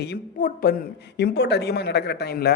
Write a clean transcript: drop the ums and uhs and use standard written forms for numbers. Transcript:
Import அதிகமாக நடக்கிற டைமில்.